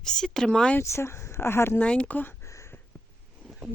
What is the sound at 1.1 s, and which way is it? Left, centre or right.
Speech, left.